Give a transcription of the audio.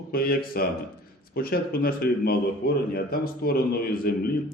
Як саме. Спочатку наш рід мав два корені, а там створеної землі.